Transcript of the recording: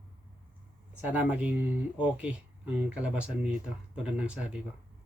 Sana maging okay ang kalabasan nito tulad ng sabi ko.